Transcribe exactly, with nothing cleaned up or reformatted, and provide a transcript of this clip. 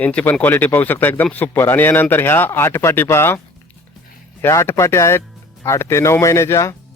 यांची पण क्वालिटी पाहू शकता, एकदम सुपर. आणि यानंतर ह्या आठ पाटी पहा. ह्या आठ पाटी आहेत आठ ते नऊ महिन्याच्या.